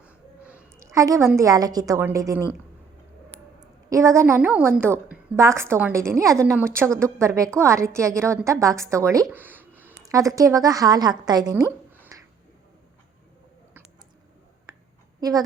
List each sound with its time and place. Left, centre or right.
0.0 s a woman's voice: centre
12.1 s a sound: centre
15.2 s a woman's voice: centre